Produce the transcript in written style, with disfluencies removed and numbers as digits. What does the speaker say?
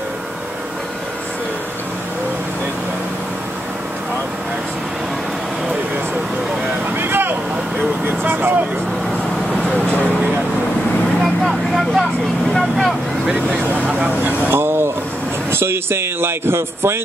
Say or think that I'm actually doing this or doing that. So it would get to situations where we have to put ourselves. Oh, so you're saying like her friends.